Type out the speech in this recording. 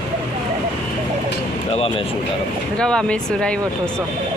રવા મૈસૂર. રવા મૈસૂર આવ્યો ઢોસો.